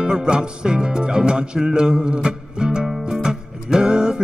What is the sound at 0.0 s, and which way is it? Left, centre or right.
Music, right.